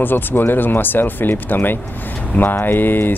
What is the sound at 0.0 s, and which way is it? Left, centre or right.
Speech, left.